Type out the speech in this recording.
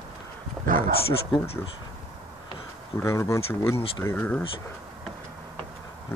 Yeah, it's just gorgeous. Go down a bunch of wooden stairs.